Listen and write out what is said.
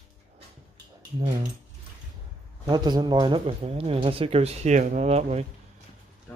No. That doesn't line up with it anyway, unless it goes here, not that way.